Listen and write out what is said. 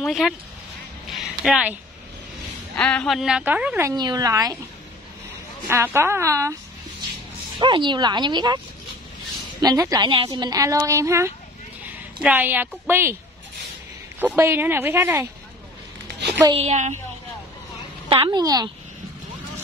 Quý khách. Rồi Huỳnh có rất là nhiều loại, có rất là nhiều loại nha quý khách. Mình thích loại nào thì mình alo em ha. Rồi cúc bi nữa nè quý khách ơi. Cúc bi 80.000.